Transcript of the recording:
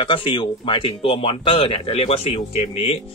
แล้วก็ซิลหมายถึงตัว monster เนี่ยจะเรียกว่าซิลเกมนี้